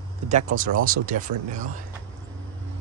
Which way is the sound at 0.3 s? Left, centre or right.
Right.